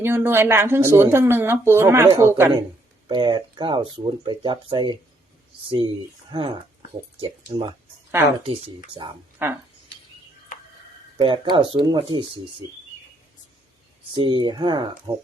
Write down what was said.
อยู่หน่วยล่างทั้งศูนย์ทั้งหนึ่งเนาะปูมาคู่กัน 890ไปจับใส่4567เห็นบ่ ค่ะ งวดที่43 ค่ะ 890งวดที่40 45 6